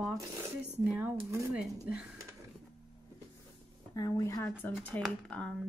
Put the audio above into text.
Box is now ruined. And we had some tape on.